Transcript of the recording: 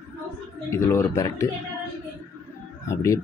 இதில் ஒரு பெரட்டு அப்படியே.